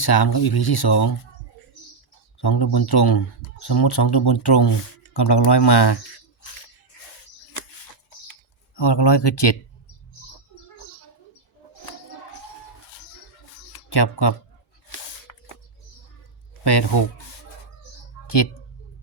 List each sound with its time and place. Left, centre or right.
0.0 s speech: left
2.4 s speech: left
8.3 s typing: left
13.9 s speech: left